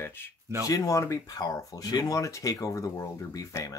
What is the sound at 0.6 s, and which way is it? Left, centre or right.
Speech, left.